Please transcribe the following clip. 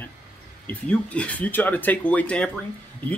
If you try to take away tampering, you